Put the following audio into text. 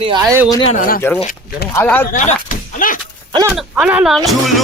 ఆయే ఓని అన్న. జరుగు. ఆగు, ఆగు. అన్న, అన్న, అన్న, అన్న.